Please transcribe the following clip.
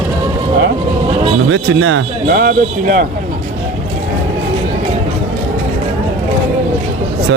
হ্যাঁ? বেচছি না? না, বেচছি না।